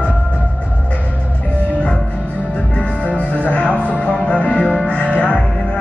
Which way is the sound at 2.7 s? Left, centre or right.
Left.